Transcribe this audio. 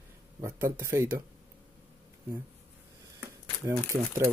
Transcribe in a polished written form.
Bastante feito. Veamos qué nos trae.